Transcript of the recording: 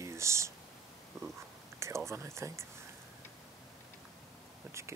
Ooh, Kelvin, I think. Which